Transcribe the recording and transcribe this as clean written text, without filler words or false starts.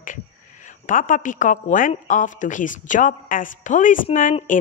Papa Peacock went off to his job as policeman in